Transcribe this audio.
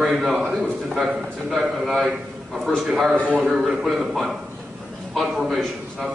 I think it was Tim Beckman. Tim Beckman and I, our first get hired at Bowling Green, we were going to put in the punt formation. It's not